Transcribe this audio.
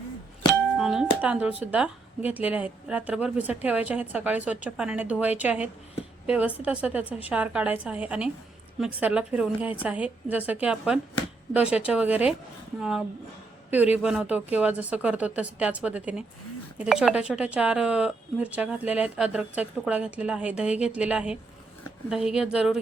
आणि तांदूळसुद्धा घेतलेले आहेत. रात्रभर भिजत ठेवायचे आहेत. सकाळी स्वच्छ पाण्याने धुवायचे आहेत. व्यवस्थित असं त्याचं क्षार काढायचं आहे आणि मिक्सरला फिरवून घ्यायचं आहे. जसं की आपण डोशाच्या वगैरे प्युरी बनवतो किंवा जसं करतो तसं त्याच पद्धतीने. इथे छोट्या छोट्या 4 मिरच्या घातलेल्या आहेत. अद्रकचा एक तुकडा घेतलेला आहे. दही घेतलेलं आहे. दही जरूर.